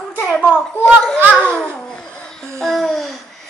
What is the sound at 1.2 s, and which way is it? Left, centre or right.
Speech, right.